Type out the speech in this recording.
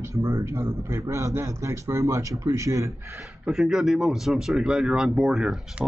Emerge out of the paper. Yeah, thanks very much. Appreciate it. Looking good, Nemo. So I'm certainly glad you're on board here. So.